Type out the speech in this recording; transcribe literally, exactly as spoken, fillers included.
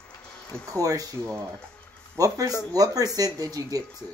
Of course you are. What per- what percent did you get to?